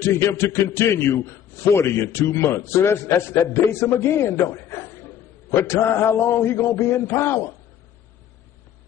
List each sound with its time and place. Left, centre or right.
0.0 s a man's voice: left